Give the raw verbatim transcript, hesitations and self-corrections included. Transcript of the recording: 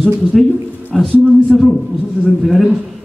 Nosotros de ello, asuman ese rol. Nosotros les entregaremos.